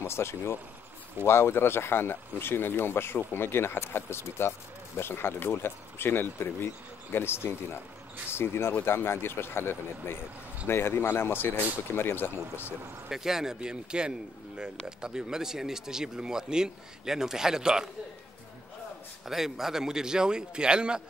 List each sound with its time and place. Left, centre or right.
0.0 s speech: left
13.1 s speech: centre
19.2 s speech: centre